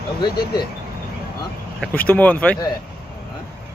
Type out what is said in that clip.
É o jeito dele. Acostumou, não foi? É.